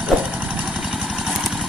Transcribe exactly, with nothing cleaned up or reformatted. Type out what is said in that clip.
(no speech)